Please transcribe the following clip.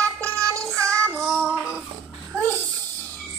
Ng aming amo. Uy.